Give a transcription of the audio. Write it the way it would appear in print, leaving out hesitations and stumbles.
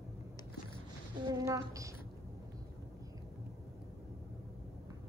You knock.